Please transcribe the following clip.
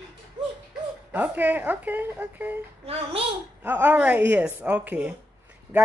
Me. Okay. No, me. All right, yes, okay.